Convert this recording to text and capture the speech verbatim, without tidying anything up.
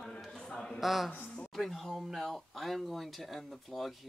Uh, Going home now. I am going to end the vlog here.